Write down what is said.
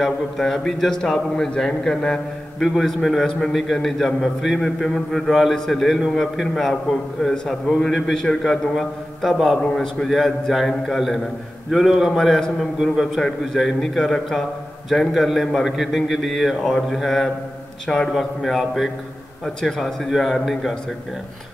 आपको बताया। अभी जस्ट आप लोगों ने ज्वाइन करना है, बिल्कुल इसमें इन्वेस्टमेंट नहीं करनी। जब मैं फ्री में पेमेंट विड्रॉल इससे ले लूँगा, फिर मैं आपको साथ वो वीडियो भी शेयर कर दूँगा, तब आप लोगों ने इसको जो है ज्वाइन कर लेना। जो लोग हमारे SMM group website को ज्वाइन नहीं कर रखा, ज्वाइन कर लें मार्केटिंग के लिए, और जो है शॉर्ट वक्त में आप एक अच्छे खासे जो है अर्निंग कर सकते हैं।